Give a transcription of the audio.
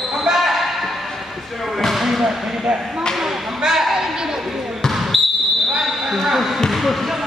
Come back. Bring it back, bring it back. Come back. Push, push.